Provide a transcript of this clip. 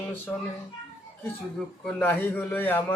সনে, কিছু দুঃখ নাহি হলো আমার।